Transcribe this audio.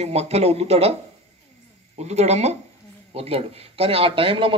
మక్తలో వదులుతాడా? వదులుతాడమ్మా? వదిలాడు. కానీ ఆ టైంలో.